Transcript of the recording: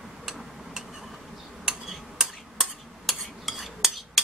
(no speech)